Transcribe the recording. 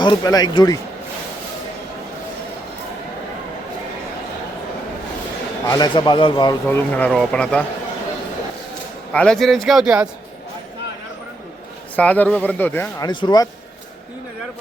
रुपयाला एक जोडी. आल्याचा बाजार भाव जाणून घेणार आहोत आपण आता. आल्याची रेंज काय होती आज? 6000 रुपयापर्यंत होते. आणि सुरुवात?